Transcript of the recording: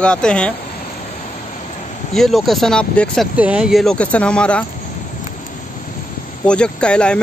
लगाते हैं। ये लोकेशन आप देख सकते हैं, ये लोकेशन हमारा प्रोजेक्ट का अलाइनमेंट।